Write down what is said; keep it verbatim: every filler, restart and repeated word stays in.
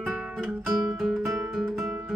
(no speech)